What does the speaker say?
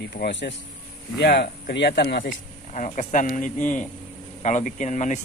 Diproses, dia kelihatan masih kesan ini kalau bikinan manusia.